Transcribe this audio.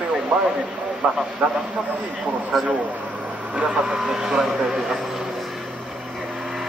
を前に、懐かしいこの車両を皆さんですね、ご覧いただいています。